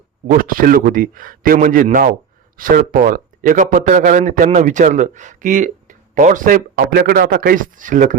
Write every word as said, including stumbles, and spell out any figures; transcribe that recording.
गोष्ट शिल्लक होती, ते म्हणजे नाव शरद पवार. एका पत्रकाराने त्यांना विचारलं की पवारसाहेब, आपल्याकडे आता काहीच शिल्लक नाही.